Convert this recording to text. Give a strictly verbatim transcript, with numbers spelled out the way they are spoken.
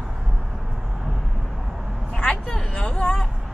I didn't know that.